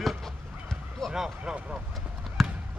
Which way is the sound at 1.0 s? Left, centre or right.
Centre.